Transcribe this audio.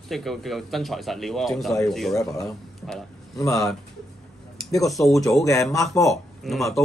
即係叫真材實料啊。精細我就唔知 forever 啦。係啦。咁啊，呢個素組嘅 Mark Four 咁啊都。